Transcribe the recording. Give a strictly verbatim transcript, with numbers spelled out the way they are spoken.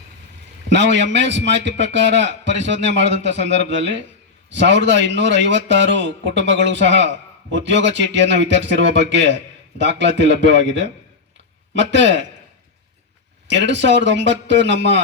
ನಾವು M S ಮಾಹಿತಿ ಪ್ರಕಾರ ಪರಿಶೋಧನೆ ಮಾಡಿದಂಥ ಸಂದರ್ಭದಲ್ಲಿ ಸಾವಿರದ ಇನ್ನೂರ ಐವತ್ತಾರು ಕುಟುಂಬಗಳು ಸಹ ಉದ್ಯೋಗ ಚೀಟಿಯನ್ನು ವಿತರಿಸಿರುವ ಬಗ್ಗೆ ದಾಖಲಾತಿ ಲಭ್ಯವಾಗಿದೆ. ಮತ್ತು ಎರಡು ಸಾವಿರದ ಒಂಬತ್ತು ನಮ್ಮ.